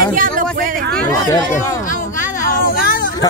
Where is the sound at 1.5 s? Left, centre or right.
Left.